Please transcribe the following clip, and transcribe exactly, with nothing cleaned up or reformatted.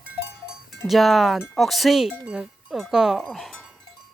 ยาออกซี่แล้วก็